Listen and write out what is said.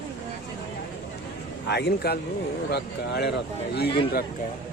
ಆಗಿನ ಕಾಲದ್ದು ರೊಕ್ಕ, ಹಳೆ ರೊಕ್ಕ, ಈಗಿನ ರೊಕ್ಕ.